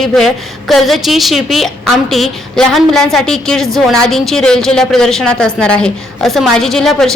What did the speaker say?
भेळ, कर्जतची शिपी आमटी, लहान मुलांसाठी किड्स झोन आदींची रेलचेल या प्रदर्शनात असणार आहे, असं माजी जिल्हा परिषद.